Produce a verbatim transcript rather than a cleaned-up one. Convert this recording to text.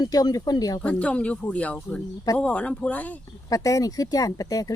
จมอยู่คนเดียว เพิ่นจมอยู่ผู้เดียวเพิ่น อืม บ่เว้านำผู้ใด ปะแตนี่คือย่านปะแตก็